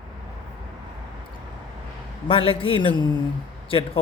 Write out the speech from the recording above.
บ้านเลขที่ 176